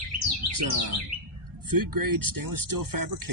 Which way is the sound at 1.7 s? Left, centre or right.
Right.